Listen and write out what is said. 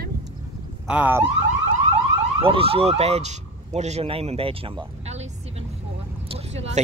What is your badge? What is your name and badge number? LS74. What's your last